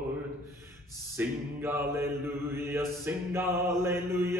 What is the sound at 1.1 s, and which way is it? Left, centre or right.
Mantra, centre.